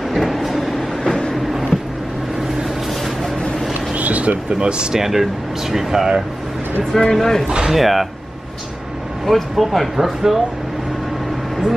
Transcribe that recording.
It's just the most standard streetcar. It's very nice. Yeah. Oh, it's built by Brookville? Isn't